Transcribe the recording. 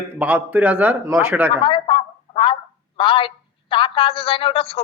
72,900 টাকা। ভাই, টাকা যে যায় না ওটা।